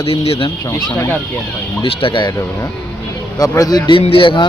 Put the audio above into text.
ডিম দিয়ে দেন, সমস্যা নাই। 20 টাকা আর কি add হয়। 20 টাকা অ্যাড হবে। হ্যাঁ, তো আপনারা যদি ডিম দিয়ে খান।